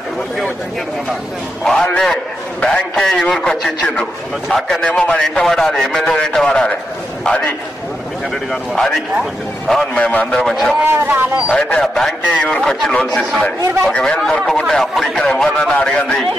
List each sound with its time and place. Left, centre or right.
1.6 s a man's voice: centre
4.8 s a man's voice: centre
5.2 s a man's voice: centre
8.7 s a man's voice: centre
9.9 s a man's voice: centre
10.4 s a man's voice: centre
10.8 s speech: right
11.5 s a man's voice: centre
11.8 s a man's voice: centre
12.3 s a man's voice: centre
12.6 s a man's voice: centre